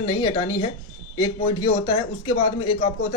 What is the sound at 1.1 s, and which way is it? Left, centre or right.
A man's voice, centre.